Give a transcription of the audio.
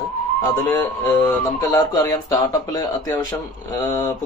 അതിൽ നമുക്കെല്ലാവർക്കും അറിയാം, സ്റ്റാർട്ടപ്പിൽ അത്യാവശ്യം.